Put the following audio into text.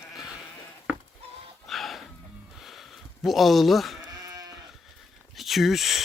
Bu ağılı 200.